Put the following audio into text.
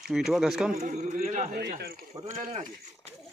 Intwa घसकन। Photo ले लेना जी।